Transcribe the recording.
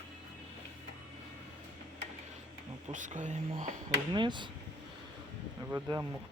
Опускаємо вниз, ведемо.